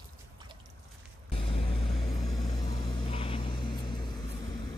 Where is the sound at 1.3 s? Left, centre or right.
Left.